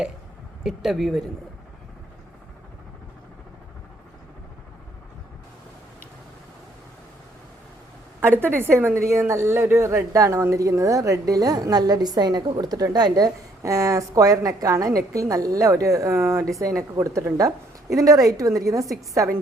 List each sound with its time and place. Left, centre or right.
0.6 s speech: centre
8.4 s a woman's voice: right